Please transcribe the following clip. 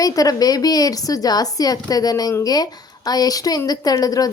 ಈ ಥರ baby hairs ಜಾಸ್ತಿ ಆಗ್ತಾಯಿದೆ ನನಗೆ. ಎಷ್ಟು ಹಿಂದಕ್ಕೆ ತಳ್ಳಿದ್ರು.